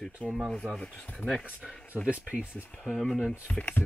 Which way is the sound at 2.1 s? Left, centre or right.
Centre.